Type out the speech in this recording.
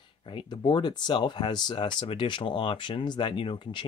Right? The board itself has some additional options that, you know, can change.